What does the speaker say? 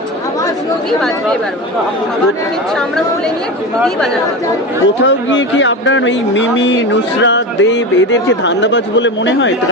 ডুগডুগি বাজবে এবার, সবার মুখের চামড়া খুলে নিয়ে ডুগডুগি বাজানো হবে। কোথাও গিয়ে কি আপনার এই মিমি, নুসরাত, দেব এদেরকে ধান্দাবাজ বলে মনে হয়?